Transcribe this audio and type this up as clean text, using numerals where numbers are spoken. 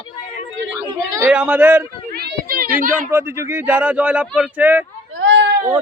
এই আমাদের তিনজন প্রতিযোগী যারা জয়লাভ করছে। ও।